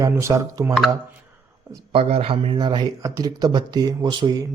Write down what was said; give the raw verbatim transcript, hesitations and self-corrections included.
यानुसार तुम्हाला पगार हा मिळणार आहे. अतिरिक्त भत्ते व सोयी.